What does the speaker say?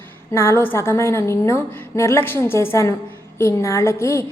నాలో సగమైన నిన్ను నిర్లక్ష్యం చేశాను. ఇన్నాళ్ళకి.